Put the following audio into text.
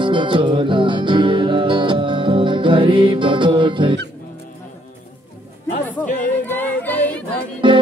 झोला लिएर गरिब गोठै।